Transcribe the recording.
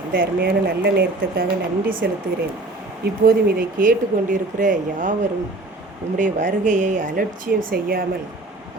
இந்த அருமையான நல்ல நேரத்துக்காக நன்றி செலுத்துகிறேன். இப்போதும் இதை கேட்டுக்கொண்டிருக்கிற யாவரும் உம்முடைய வருகையை அலட்சியம் செய்யாமல்.